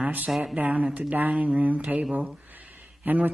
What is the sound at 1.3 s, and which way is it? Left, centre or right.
Speech, right.